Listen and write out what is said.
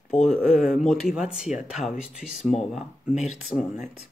მოტივაცია თავისთვის მოვა, მერწმუნეთ.